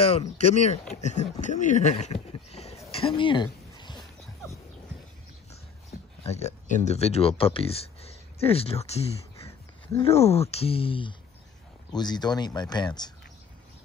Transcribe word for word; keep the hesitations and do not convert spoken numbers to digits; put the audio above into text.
Down. Come here. Come here. Come here. I got individual puppies. There's Loki. Loki. Uzi, don't eat my pants.